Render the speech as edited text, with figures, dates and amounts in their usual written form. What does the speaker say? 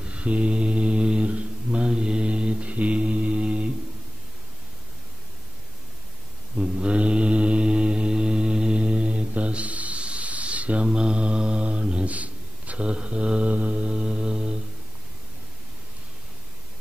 वीर्मयेधि वेदस्य मानस्थः।